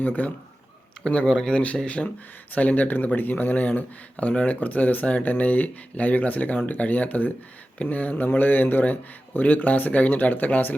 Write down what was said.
കുഞ്ഞൊക്കെ ഉറങ്ങിയതിന് ശേഷം സൈലന്റായിട്ടിരുന്ന് പഠിക്കും. അങ്ങനെയാണ്. അതുകൊണ്ടാണ് കുറച്ച് ദിവസമായിട്ട് തന്നെ ഈ ലൈവ് ക്ലാസ്സിൽ കാണാൻ കഴിയാത്തത്. പിന്നെ നമ്മൾ എന്താ പറയുക, ഒരു ക്ലാസ് കഴിഞ്ഞിട്ട് അടുത്ത ക്ലാസ്സിൽ.